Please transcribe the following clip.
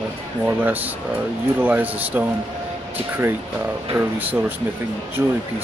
More or less utilize the stone to create early silversmithing jewelry pieces.